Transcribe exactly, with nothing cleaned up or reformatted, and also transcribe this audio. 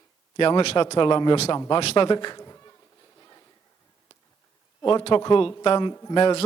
Yanlış hatırlamıyorsam başladık. Ortaokuldan mezun.